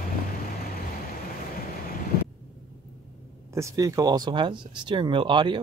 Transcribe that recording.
This vehicle also has steering wheel audio